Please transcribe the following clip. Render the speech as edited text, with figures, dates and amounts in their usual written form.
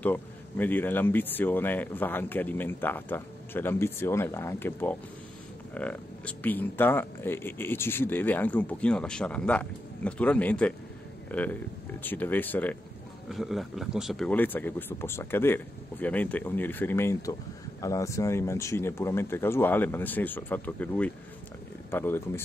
Come dire, l'ambizione va anche alimentata, cioè l'ambizione va anche un po' spinta e ci si deve anche un pochino lasciare andare. Naturalmente ci deve essere la consapevolezza che questo possa accadere. Ovviamente ogni riferimento alla nazionale di Mancini è puramente casuale, ma nel senso il fatto che lui, parlo del commissario